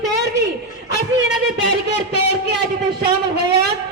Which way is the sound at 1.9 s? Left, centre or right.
Right.